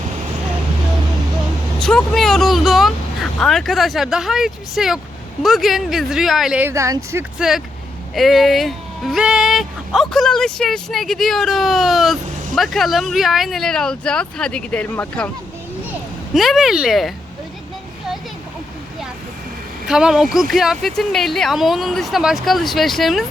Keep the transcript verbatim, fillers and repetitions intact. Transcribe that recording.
Çok yoruldum. Çok mu yoruldun? Arkadaşlar daha hiçbir şey yok. Bugün biz Rüya ile evden çıktık. Ee, ve okul alışverişine gidiyoruz. Bakalım Rüya'ya neler alacağız. Hadi gidelim bakalım. Belli. Ne belli? Öğretmenim söyledi okul kıyafetini. Tamam, okul kıyafetin belli ama onun dışında başka alışverişlerimiz